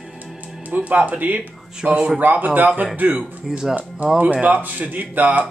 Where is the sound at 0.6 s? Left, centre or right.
Right.